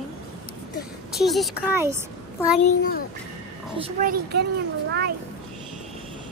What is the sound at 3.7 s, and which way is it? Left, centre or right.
A child's voice, centre.